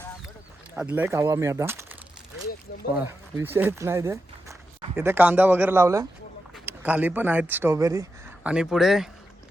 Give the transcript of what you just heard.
आज लय खाऊ आम्ही आता. वा, विषयच नाही ते. इथे कांदा वगैरे लावला, खाली पण आहेत स्ट्रॉबेरी आणि पुढे.